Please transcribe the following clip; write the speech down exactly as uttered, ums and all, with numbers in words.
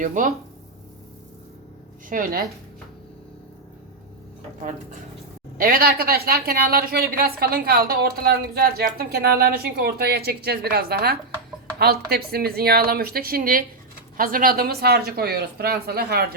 Bu. Şöyle kopardık. Evet arkadaşlar, kenarları şöyle biraz kalın kaldı. Ortalarını güzelce yaptım. Kenarlarını çünkü ortaya çekeceğiz biraz daha. Alt tepsimizi yağlamıştık. Şimdi hazırladığımız harcı koyuyoruz. Pırasalı harcı.